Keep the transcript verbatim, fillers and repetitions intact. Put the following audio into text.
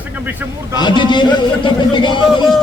അതിതീവ്ര വോട്ടർ പട്ടിക.